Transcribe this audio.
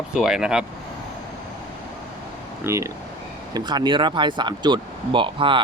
สวยนะครับ นี่ เข็มขัดนิรภัย 3 จุด เบาะผ้า